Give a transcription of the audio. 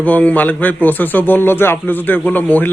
এবং মালিক ভাই প্রসেসও বললো যে আপনি যদি এগুলো মহিলা